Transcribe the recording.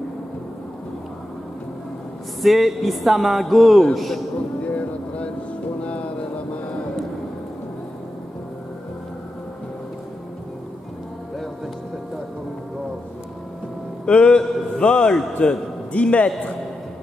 C, piste à main gauche. Frontiera tra il suonare e la mare. Verde spettacolo in corso. E, volte, 10 mètres.